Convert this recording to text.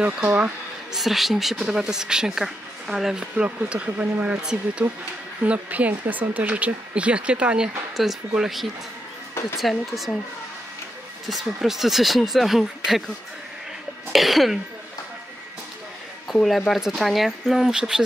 Dookoła. Strasznie mi się podoba ta skrzynka, ale w bloku to chyba nie ma racji bytu. No piękne są te rzeczy. Jakie tanie. To jest w ogóle hit. Te ceny to są... To jest po prostu coś niesamowitego. Kule bardzo tanie. No muszę przyznać.